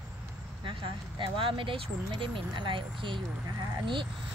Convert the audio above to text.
นะคะ แต่ว่าไม่ได้ฉุนไม่ได้เหม็นอะไรโอเคอยู่นะคะ อันนี้